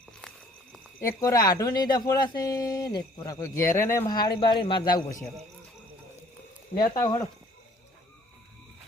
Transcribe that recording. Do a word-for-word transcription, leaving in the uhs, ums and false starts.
એક કોરા આઢું નહીં ડફોડા છે ને એક કોરા કોઈ ઘેરે ને હાડી બાળી મારે જવું પડશે હવે. લેતા આવો હળો.